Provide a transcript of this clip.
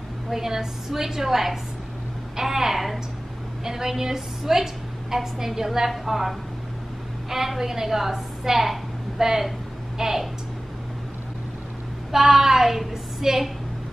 We're gonna switch your legs, and when you switch, extend your left arm. And we're gonna go 7, 8, 5, 6.